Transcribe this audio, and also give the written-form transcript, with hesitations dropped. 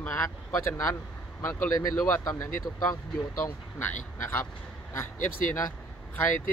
Mark เพราะฉะนั้นมันก็เลยไม่รู้ว่าตำแหน่งที่ถูกต้องอยู่ตรงไหนนะครับนะ FC นะใครที่